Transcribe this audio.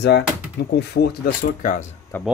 No conforto da sua casa, tá bom?